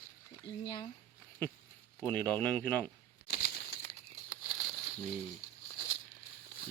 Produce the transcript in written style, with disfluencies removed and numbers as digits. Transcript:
อีหยัง ปูนอีกดอกหนึงพี่น้อง นี่